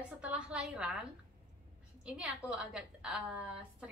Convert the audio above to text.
Setelah lahiran, ini aku agak